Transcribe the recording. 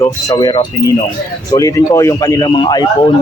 Sa warehouse ni Ninong. So ulitin ko yung kanilang mga iPhone.